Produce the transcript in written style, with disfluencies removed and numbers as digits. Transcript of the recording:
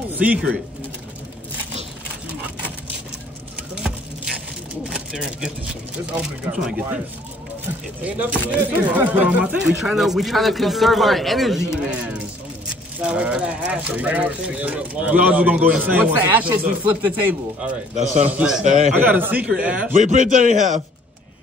Secret. Darren, get this one. This opening got I'm trying to get this. Ain't nothing in here. Put on my thing. We trying to conserve our energy, man. We all just gonna go insane. Once the ashes, we flip the table. All right. That's what I'm saying. I got a secret ash. We print in half.